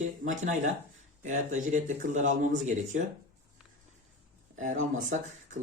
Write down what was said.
Makinayla veyahut da jiletle kılları almamız gerekiyor. Eğer almazsak kıl